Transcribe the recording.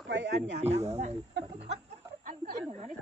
Pay ăn nhà.